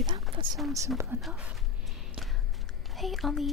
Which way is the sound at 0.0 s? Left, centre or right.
Right.